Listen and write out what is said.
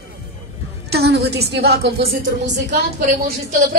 Талановитий співак, композитор, музикант, переможець телепроекту.